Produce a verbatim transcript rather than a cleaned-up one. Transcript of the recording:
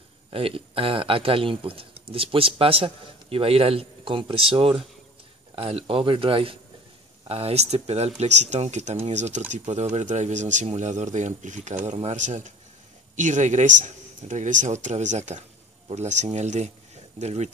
Eh, acá al input. Después pasa y va a ir al compresor, al overdrive, a este pedal Plexitone, que también es otro tipo de overdrive, es un simulador de amplificador Marshall, y regresa, regresa otra vez acá por la señal de, del return.